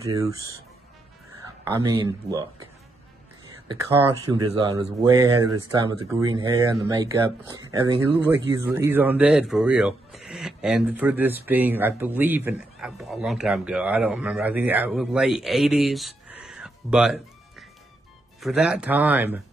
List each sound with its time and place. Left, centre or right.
0.0 s speech: centre
1.6 s speech: centre
3.6 s speech: centre